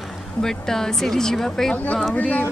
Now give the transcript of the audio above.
But ସେଇଠି ଯିବା ପାଇଁ ଆହୁରି।